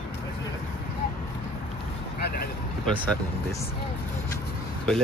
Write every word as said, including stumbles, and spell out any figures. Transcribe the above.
People selling this.